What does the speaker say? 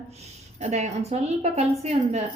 ಅದೇ ಒಂದು ಸ್ವಲ್ಪ ಕಲಸಿ ಒಂದು.